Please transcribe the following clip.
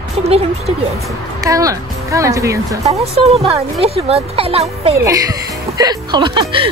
这个为什么是这个颜色？干了，干了这个颜色。把它收了吧，你为什么太浪费了？好吧。